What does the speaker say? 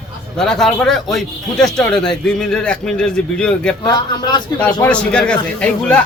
ধরা খাওয়ার পরে ওই ফুটেজটা ওঠে নাই, 2 মিনিটের 1 মিনিটের যে ভিডিও গ্যাপটা, তারপরে শিকার গেছে। এইগুলা।